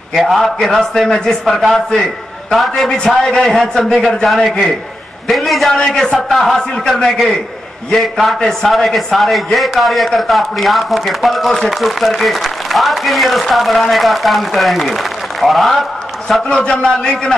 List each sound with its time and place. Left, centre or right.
0.1 s speech: centre
16.4 s a man's voice: left